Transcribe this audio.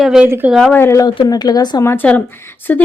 వేదికగా వైరల్ అవుతున్నట్లుగా సమాచారం.